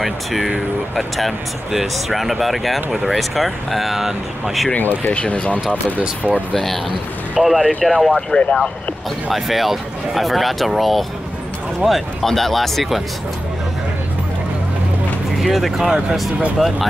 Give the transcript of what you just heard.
Going to attempt this roundabout again with a race car, and my shooting location is on top of this Ford van. Hold on, he's gonna watch right now. I failed. I forgot to roll. On what? On that last sequence. If you hear the car, press the red button.